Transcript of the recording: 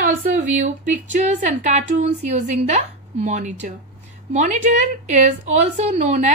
Also view pictures and cartoons using the monitor. Monitor is also known